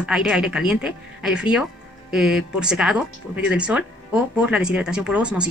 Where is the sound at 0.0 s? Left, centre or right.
Centre.